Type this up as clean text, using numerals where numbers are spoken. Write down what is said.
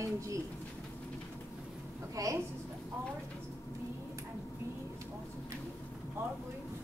Ing. Okay? Sister, R is B and B is also B. R going.